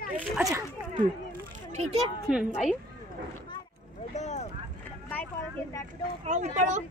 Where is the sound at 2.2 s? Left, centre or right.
Centre.